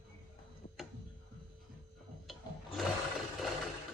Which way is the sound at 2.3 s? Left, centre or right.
Centre.